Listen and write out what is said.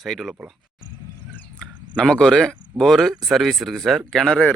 சைட்டுள்ள போகலாம். நமக்கு ஒரு போரு சர்வீஸ் இருக்குது சார். கிணறு.